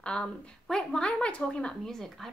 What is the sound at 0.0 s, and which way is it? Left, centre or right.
Speech, centre.